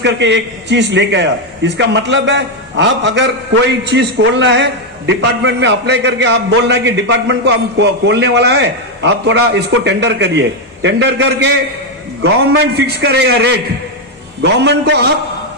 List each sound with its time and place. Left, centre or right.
0.0 s a man's voice: right
12.7 s a man's voice: right